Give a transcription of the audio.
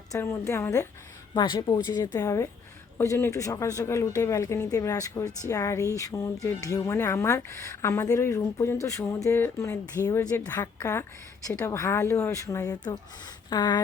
7টার মধ্যে আমাদের বাসে পৌঁছে যেতে হবে। ওই জন্য একটু সকাল সকাল উঠে ব্যালকনিতে ব্রাশ করছি। আর এই সমুদ্রের ঢেউ, মানে আমাদের ওই রুম পর্যন্ত সমুদ্রের মানে ঢেউয়ের যে ধাক্কা, সেটা ভালোভাবে শোনা যেত। আর।